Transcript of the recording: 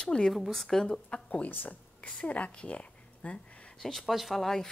Livro, Buscando a Coisa. O que será que é? Né? A gente pode falar.